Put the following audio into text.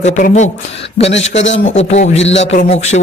प्रमुख गणेश कदम, उपजिल्हा प्रमुख.